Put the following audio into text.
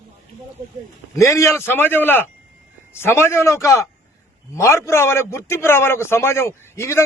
నేను ఇవాళ సమాజంలో ఒక మార్పు రావాలి, గుర్తింపు రావాలి, ఒక సమాజం ఈ విధంగా.